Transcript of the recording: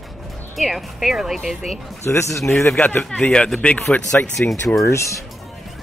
You know, fairly busy. So this is new. They've got the Bigfoot sightseeing tours.